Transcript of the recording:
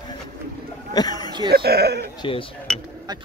Cheers. Cheers.